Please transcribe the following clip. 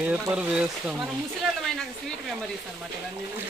Paper waste. మన ముసలోళ్ళమైన sweet memories అనమాట ఇవన్నీ.